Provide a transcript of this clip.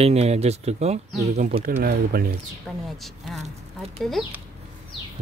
Chain அட்ஜஸ்ட்டுக்கும் இதுக்கும் போட்டு நான் இது பண்ணியாச்சு. பண்ணியாச்சு. அடுத்தது.